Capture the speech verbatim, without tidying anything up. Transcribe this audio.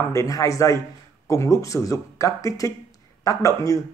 Đến hai giây, cùng lúc sử dụng các kích thích tác động như.